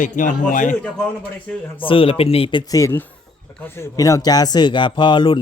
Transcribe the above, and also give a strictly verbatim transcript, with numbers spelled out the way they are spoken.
ขย้อนหวย ซื้อเจ้าของน่ะบ่ได้ซื้อหักบอก ซื้อแล้วเป็นหนี้เป็นสิน เขาซื้อ พี่น้องจ้าซื้อกับพ่อรุ่น